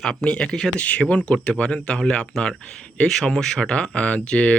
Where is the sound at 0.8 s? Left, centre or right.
Left.